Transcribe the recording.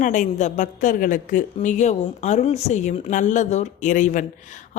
அடைந்த பக்தர்களுக்கு மிகவும் அருள் செய்யும் நல்லதோர் இறைவன்.